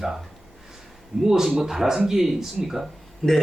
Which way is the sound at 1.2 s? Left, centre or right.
Centre.